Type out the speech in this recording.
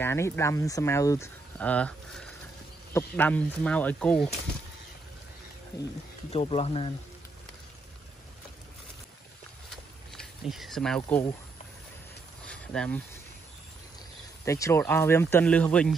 ការនេះដាំស្មៅ អឺទុកដាំស្មៅឲ្យគោចូលប្រឡោះណានេះស្មៅគោដាំតែច្រូតអស់វាមិនទាន់លឺវិញ។